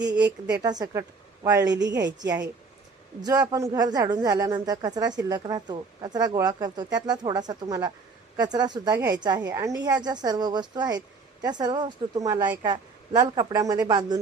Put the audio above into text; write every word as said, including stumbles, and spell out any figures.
एक देठासकट वाळलेली घ्यायची आहे. जो आपण घर झाडून झाल्यानंतर कचरा शिल्लक राहतो, कचरा गोळा करतो, त्यातला थोडासा तुम्हाला कचरासुद्धा घ्यायचा आहे. आणि ह्या ज्या सर्व वस्तू आहेत त्या सर्व वस्तू तुम्हाला एका लाल कपड्यामध्ये बांधून.